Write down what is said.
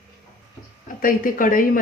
आता इथे कढईमध्ये.